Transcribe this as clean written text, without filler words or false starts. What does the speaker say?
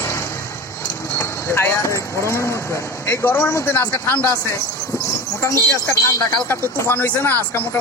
গরমের মধ্যে? এই গরমের মধ্যে না, আজকে ঠান্ডা আছে মোটামুটি, আজকে ঠান্ডা। কালকা তো তুফান হয়েছে না, আজকে মোটামুটি।